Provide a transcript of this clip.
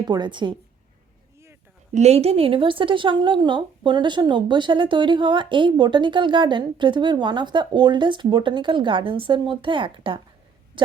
পড়েছি। Leiden university সংলগ্ন 1590 সালে তৈরি হওয়া এই বোটানিক্যাল গার্ডেন পৃথিবীর one of the oldest botanical গার্ডেন্সের মধ্যে একটা।